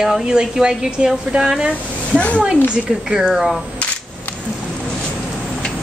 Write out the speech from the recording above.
You like you wag your tail for Donna? Come on, you're a good girl.